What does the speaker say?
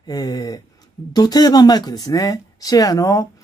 ド定番マイクですね。シェアの